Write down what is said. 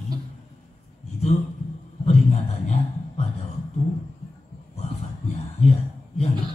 Itu peringatannya pada waktu wafatnya ya. Yang.